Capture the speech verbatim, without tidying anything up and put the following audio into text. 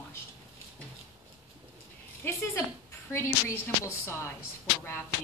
Washed. This is a pretty reasonable size for wrapping.